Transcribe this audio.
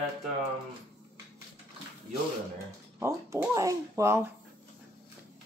That Yoda in there. Oh boy. Well.